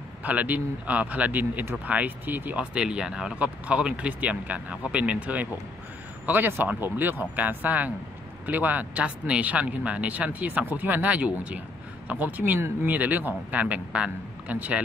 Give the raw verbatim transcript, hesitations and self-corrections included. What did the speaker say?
Paladin เอ่อ Paladin Enterprise ที่ที่ออสเตรเลียนะครับ แล้วก็เขาก็เป็นคริสเตียนเหมือนกันนะครับเขาเป็น mentor ให้ผม เขาก็จะสอนผมเรื่องของการสร้างเรียกว่า just nation ขึ้นมา nation ที่สังคมที่มันน่าอยู่จริงๆสังคมที่มีมีแต่เรื่องของการแบ่งปัน การแชร์